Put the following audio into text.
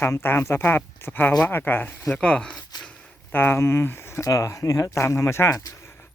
ทำตามสภาพสภาวะอากาศ แล้วก็ตาม นี่ฮะตามธรรมชาติ